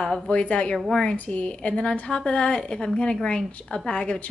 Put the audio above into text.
voids out your warranty. And then on top of that, if I'm gonna grind a bag of